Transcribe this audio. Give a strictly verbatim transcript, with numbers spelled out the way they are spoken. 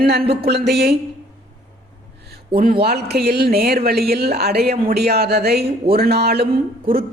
அன்பு குழந்தையே, உன் வாழ்க்கையில் நேர்வழியில் அடைய முடியாததை ஒரு நாளும் குறுக்கு.